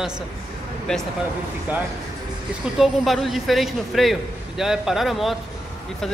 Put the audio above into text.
Peça para verificar. Escutou algum barulho diferente no freio? O ideal é parar a moto e fazer.